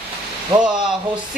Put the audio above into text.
Jose.